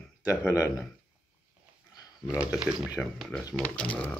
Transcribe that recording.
Dəfələrlə müraciət etmişəm rəsmi orqanlara.